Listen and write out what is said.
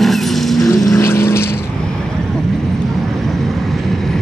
(no speech)